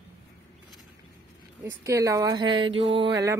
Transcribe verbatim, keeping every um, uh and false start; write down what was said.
इसके अलावा है जो।